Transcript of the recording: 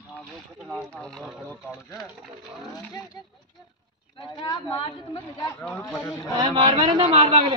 मार मार ना मार।